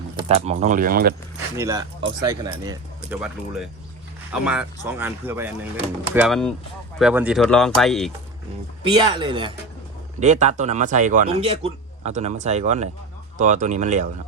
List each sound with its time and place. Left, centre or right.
0.3 s a man's voice: centre
1.5 s speech: centre
8.8 s a man's voice: centre